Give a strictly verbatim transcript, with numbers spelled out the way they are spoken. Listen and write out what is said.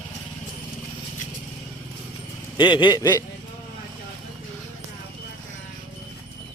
พี่พี่พี่